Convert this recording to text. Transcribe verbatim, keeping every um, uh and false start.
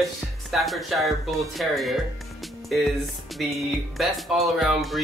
Staffordshire Bull Terrier is the best all-around breed.